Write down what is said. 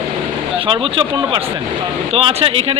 সর্বোচ্চ 15%। তো আচ্ছা, এখানে।